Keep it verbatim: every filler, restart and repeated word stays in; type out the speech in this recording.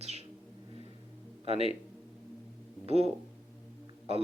Yani bu.